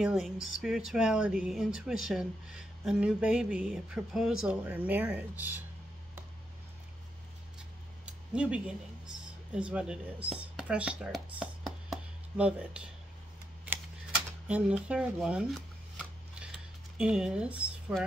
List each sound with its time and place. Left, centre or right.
0.0 s speech: centre
8.0 s speech: centre
14.5 s shuffling cards: centre